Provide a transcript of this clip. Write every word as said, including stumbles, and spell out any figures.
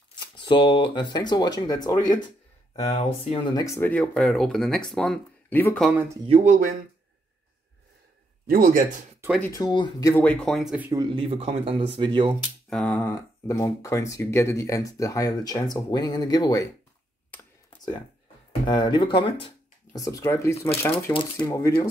So uh, thanks for watching. That's already it. Uh, I'll see you on the next video where I open the next one. Leave a comment. You will win. You will get twenty-two giveaway coins if you leave a comment on this video. Uh, the more coins you get at the end, the higher the chance of winning in the giveaway. So yeah, uh, leave a comment. Subscribe please to my channel if you want to see more videos.